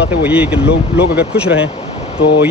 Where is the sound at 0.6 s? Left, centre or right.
Left.